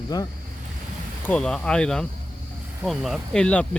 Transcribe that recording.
Kola, ayran onlar 50-60.